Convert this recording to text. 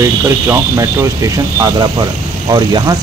Ambedkar Chowk metro station Agra पर। और यहाँ।